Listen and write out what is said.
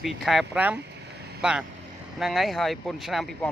2ខែ5បាទហ្នឹងហើយហើយពន្ធឆ្នាំ